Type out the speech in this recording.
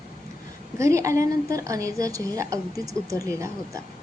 घरी आल्यानंतर अनिलचा चेहरा अगदीच उतरलेला होता.